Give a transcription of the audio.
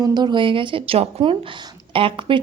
সুন্দর হয়ে গেছে। যখন এক পিঠ।